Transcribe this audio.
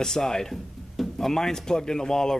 The side. Mine's plugged in the wall over.